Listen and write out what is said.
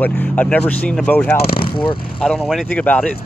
But I've never seen the boathouse before. I don't know anything about it. It's